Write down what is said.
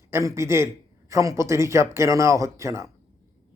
এমপিদের সম্পত্তির হিসাব কেন নেওয়া হচ্ছে না?